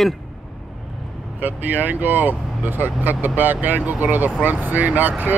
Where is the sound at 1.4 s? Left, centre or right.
Right.